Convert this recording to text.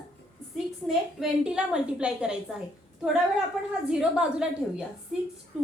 सिक्सने 20ला multiply करायचं आहे. थोडा वेळ आपण हा झिरो बाजूला ठेवूया. सिक्स.